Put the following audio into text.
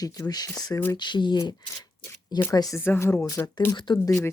Вищі сили, чи є якась загроза тим, хто дивиться.